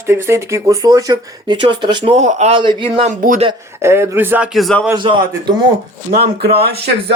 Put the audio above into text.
Висить такий кусочок, нічого страшного, але він нам буде, друзяки, заважати. Тому нам краще взяти.